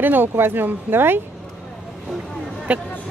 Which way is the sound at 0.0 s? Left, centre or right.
Right.